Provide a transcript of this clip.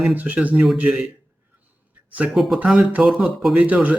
Co się z nią dzieje. Zakłopotany Thorne odpowiedział, że.